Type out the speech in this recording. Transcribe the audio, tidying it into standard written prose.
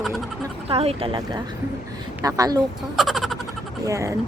Nakakahoy talaga. Nakaloka. Ayan.